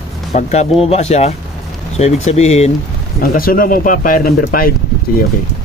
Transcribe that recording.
Pagka bumaba siya, so ibig sabihin, ang kasunod mong pa-fire number 5. Sige, okay.